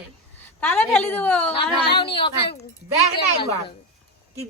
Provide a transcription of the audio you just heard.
তাহলে ফেলে দেবো। ওকে দেখ না একবার। কি।